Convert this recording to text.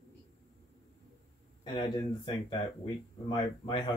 And I didn't think that my house.